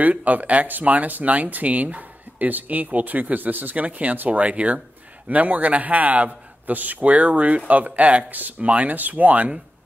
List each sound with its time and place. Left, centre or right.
0.0 s a man's voice: right